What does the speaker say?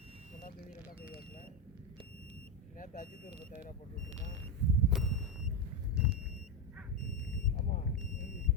1ஆம் தேதி 2ஆம் தேதி வாக்கில். நேற்று அஜித் ஒரு 10,000 போட்டு விட்ருக்கோம். ஆமாம்.